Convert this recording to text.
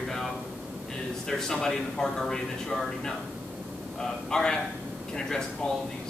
About is there's somebody in the park already that you already know. Our app can address all of these.